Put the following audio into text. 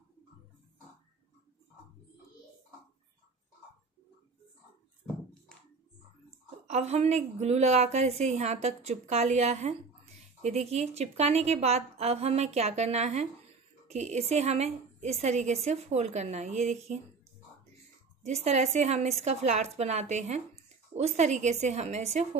अब हमने ग्लू लगाकर इसे यहाँ तक चिपका लिया है। ये देखिए, चिपकाने के बाद अब हमें क्या करना है कि इसे हमें इस तरीके से फोल्ड करना है। ये देखिए, जिस तरह से हम इसका फ्लावर्स बनाते हैं उस तरीके से हमें इसे।